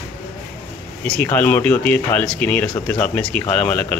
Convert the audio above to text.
इसकी खाल मोटी होती है, खाल इसकी नहीं रख सकते साथ में, इसकी खाल हम अलग कर।